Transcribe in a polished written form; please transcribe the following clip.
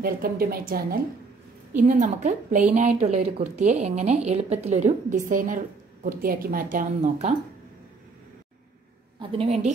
Welcome to my channel. ഇന്ന് നമുക്ക് plain ആയിട്ടുള്ള ഒരു കുർത്തിയെ എങ്ങനെ എളുപ്പത്തിലൊരു ഡിസൈനർ കുർത്തിയാക്കി മാറ്റാമെന്ന് നോക്കാം. അതിനുവേണ്ടി